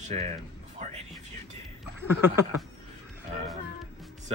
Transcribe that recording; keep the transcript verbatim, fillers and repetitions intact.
Before any of you did. um,